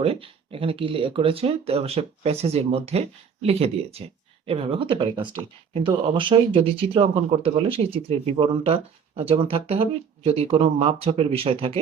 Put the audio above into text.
করে এখানে কি করেছে, সে প্যাসেজের মধ্যে লিখে দিয়েছে। এভাবে হতে পারে কাজটি। কিন্তু অবশ্যই যদি চিত্র অঙ্কন করতে বলে সেই চিত্রের বিবরণটা যেমন থাকতে হবে, যদি কোনো মাপঝোপের বিষয় থাকে।